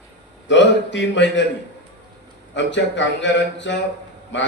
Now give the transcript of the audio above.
दर 3 महिन्यांनी आमच्या कामगारांचा.